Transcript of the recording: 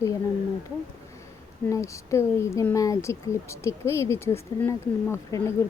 అనమాట. నెక్స్ట్ ఇది magic lipstick. ఇది చూస్తుంటే నాకు మా ఫ్రెండ్.